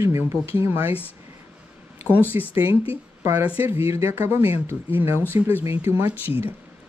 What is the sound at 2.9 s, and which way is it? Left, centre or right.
Speech, right.